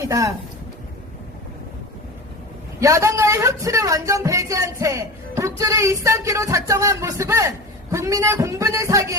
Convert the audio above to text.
야당과의 협치를 완전 배제한 채 독주를 일삼기로 작정한 모습은 국민의 공분을 사기에.